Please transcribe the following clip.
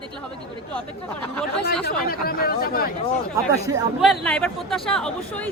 দেখলে হবে কি করে, একটু অপেক্ষা করেন, ভোটটা শেষ হোক। ওয়েল, না, এবার প্রত্যাশা অবশ্যই।